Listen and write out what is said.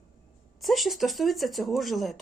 Це що стосується цього жилету.